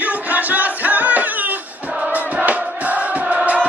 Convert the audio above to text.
You can trust her.